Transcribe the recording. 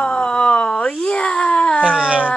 Oh, yeah. Hello.